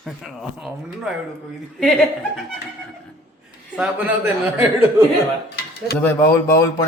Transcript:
અમને ન આવડ્યું કોઈ દી. સા બનાવતા ન આવડ્યું. તો ભાઈ, બાઉલ બાઉલ પણ.